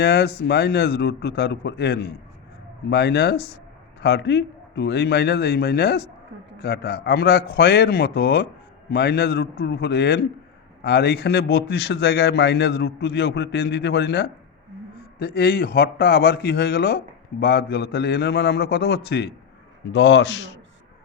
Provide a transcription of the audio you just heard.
Minus root two তার উপর N minus 32। এই মাইনাস এই মাইনাস কাটা। আমরা ক্ষয়ের মতো মাইনাস রুট টুর উপর এন আর এইখানে 32-এর জায়গায় মাইনাস রুট two দিয়ে উপরে 10 দিতে পারি না? তো এই হরটা আবার কি হয়ে গেল? বাদ গেল। তাহলে এনের মান আমরা কত পাচ্ছি? 10।